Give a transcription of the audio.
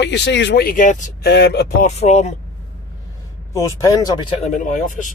What you see is what you get, apart from those pens. I'll be taking them into my office.